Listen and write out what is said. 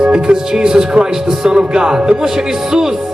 Because Jesus Christ, the Son of God, Тому що Ісус,